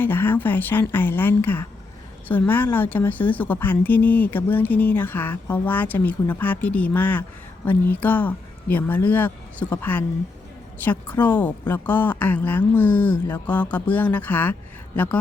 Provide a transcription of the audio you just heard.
กับห้างแฟชั่นไอแลนด์ค่ะ ส่วนมากเราจะมาซื้อสุขภัณฑ์ที่นี่กระเบื้องที่นี่นะคะ เพราะว่าจะมีคุณภาพที่ดีมาก วันนี้ก็เดี๋ยวมาเลือกสุขภัณฑ์ ชักโครก แล้วก็อ่างล้างมือ แล้วก็กระเบื้องนะคะ แล้วก็